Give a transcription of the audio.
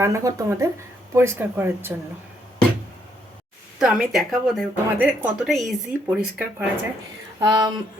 রান্নাঘর তোমাদের পরিষ্কার করার জন্য। তো আমি দেখাবো তোমাদের কতটা ইজি পরিষ্কার করা যায়।